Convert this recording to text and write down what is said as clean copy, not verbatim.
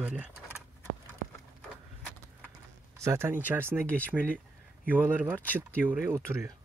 Böyle. Zaten içerisinde geçmeli yuvaları var. Çıt diye oraya oturuyor.